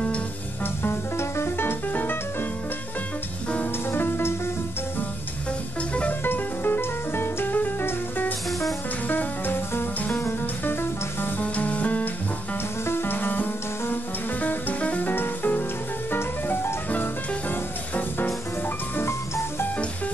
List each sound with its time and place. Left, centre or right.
0.8 s music: left
3.9 s music: left
6.2 s music: left
8.5 s music: centre
9.1 s music: left
11.4 s music: left
12.8 s music: left
18.9 s music: left